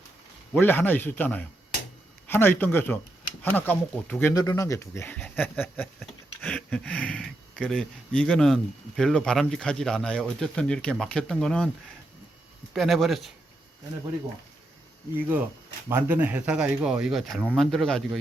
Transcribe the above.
원래 하나 있었잖아요. 하나 있던 게서 하나 까먹고 두 개 늘어난 게 두 개. 그래, 이거는 별로 바람직하지 않아요. 어쨌든 이렇게 막혔던 거는 빼내버렸어요. 빼내버리고 이거 만드는 회사가 이거 잘못 만들어 가지고.